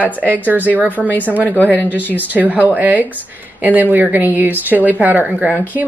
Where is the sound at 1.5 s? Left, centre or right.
Left.